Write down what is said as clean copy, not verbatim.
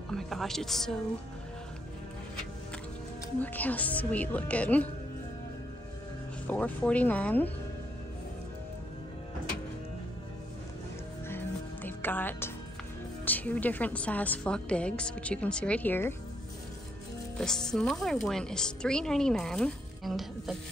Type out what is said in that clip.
Oh my gosh, it's so, look how sweet looking. $4.49. They've got two different size flocked eggs, which you can see right here. The smaller one is $3.99 and the